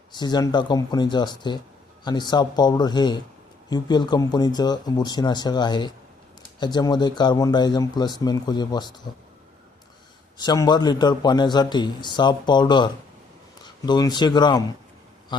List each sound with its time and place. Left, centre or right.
0.1 s a man's voice: centre
10.3 s a man's voice: centre